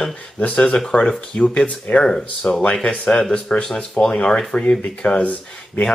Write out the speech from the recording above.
This is a card of Cupid's arrows. So like I said, this person is falling hard for you because behind